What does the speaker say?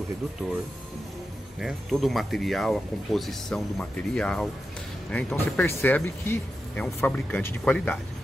Redutor, né? Todo o material, a composição do material, né? Então você percebe que é um fabricante de qualidade.